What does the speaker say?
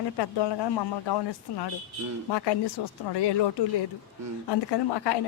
పెద్దోళ్ళు కానీ మమ్మల్ని గమనిస్తున్నాడు, మాకు అన్ని చూస్తున్నాడు, ఏ లోటు లేదు. అందుకని మాకు ఆయన.